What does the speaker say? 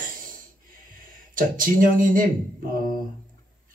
자, 진영이님,